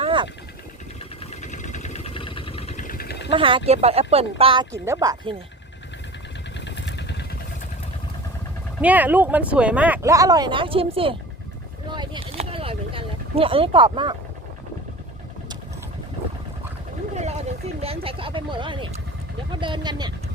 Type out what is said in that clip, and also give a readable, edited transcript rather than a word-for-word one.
ก มาหาเก็บบักแอปเปิลปลากินเด้อบาทที่นี่ เนี่ยลูกมันสวยมากและอร่อยนะ ชิมสิ อร่อยเนี่ย อันนี้ก็อร่อยเหมือนกันเลย เนี่ยอันนี้กรอบมาก ถ้ารอถึงสิ้นเดือนใส่ก็เอาไปหมดแล้วเนี่ย เดี๋ยวเขาเดินกันเนี่ย